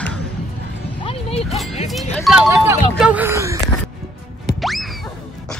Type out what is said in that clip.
Let's go, let's go. Go.